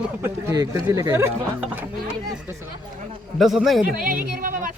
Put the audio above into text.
ते एकटंच दिले काय? डसत नाही का तू?